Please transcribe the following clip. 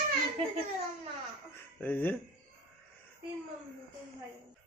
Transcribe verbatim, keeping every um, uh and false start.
এই যে। তিন বন্ধু, তিন ভাই।